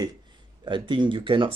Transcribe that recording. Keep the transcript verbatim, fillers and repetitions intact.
I think you cannot.